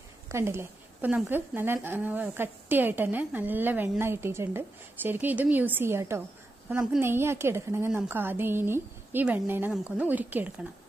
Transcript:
കണ്ടില്ലേ, ഇപ്പം നമുക്ക് നല്ല കട്ടിയായിട്ട് തന്നെ നല്ല വെണ്ണ കിട്ടിയിട്ടുണ്ട്. ശരിക്കും ഇതും യൂസ് ചെയ്യാം കേട്ടോ. അപ്പോൾ നമുക്ക് നെയ്യാക്കി എടുക്കണമെങ്കിൽ നമുക്ക് ആദ്യം ഇനി ഈ വെണ്ണേനെ നമുക്കൊന്ന് ഉരുക്കിയെടുക്കണം.